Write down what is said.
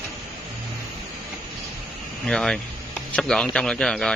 Rồi, sắp gọn trong rồi chứ rồi.